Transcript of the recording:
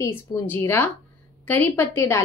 Teaspoon जीरा, करी पत्ते डालें।